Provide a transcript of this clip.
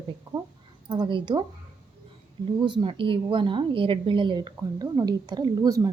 ಬೇಕು. ಆವಾಗ ಇದು ಲೂಸ್ ಮಾಡಿ, ಈ ಹೂವನ ಎರಡು ಬೆರಳಲ್ಲಿ ಇಟ್ಕೊಂಡು ನೋಡಿ, ಈ ಥರ ಲೂಸ್.